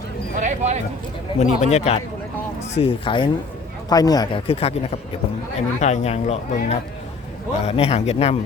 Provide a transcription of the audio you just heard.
มื้อนี้บรรยากาศ ซื้อขาย ควายเนื้อก็คึกคักอยู่นะครับเดี๋ยวผมแอดมินพายางเลาะเบิ่งนะครับ ในห้างเวียดนาม